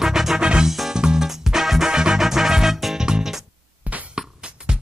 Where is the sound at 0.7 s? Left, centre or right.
Centre.